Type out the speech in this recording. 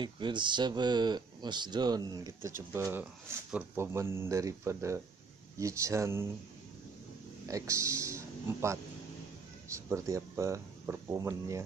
Bersama Mas Don, kita coba performan daripada Yuchan X4. Seperti apa performannya?